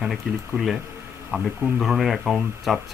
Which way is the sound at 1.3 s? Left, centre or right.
Centre.